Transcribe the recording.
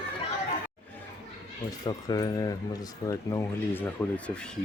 Ось так, можна сказати, на углі знаходиться вхід.